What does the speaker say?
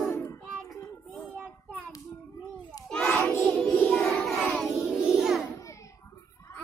Teddy bear, teddy bear. Teddy bear, teddy bear.